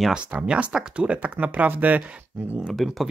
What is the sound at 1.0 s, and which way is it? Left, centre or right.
Speech, right.